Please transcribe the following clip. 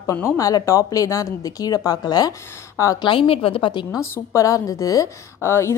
பண்ணோம். மேலே டாப்லேயே தான் இருந்தது, கீழே பார்க்கல. கிளைமேட் வந்து பார்த்திங்கன்னா சூப்பராக இருந்தது. இது.